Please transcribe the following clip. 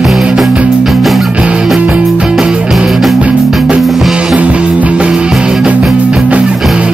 (no speech)